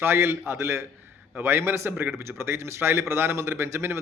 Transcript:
Israel അതിൽ വൈമനസ്യം പ്രകടിപ്പിച്ചു. പ്രത്യേകിച്ചും ഇസ്രായേലി പ്രധാനമന്ത്രി ബെഞ്ചമിൻ